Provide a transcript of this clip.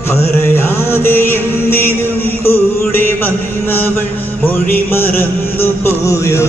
പറയാതെ എന്തിനും കൂടെ വന്നവൾ മൊഴി മറന്നു പോയോ.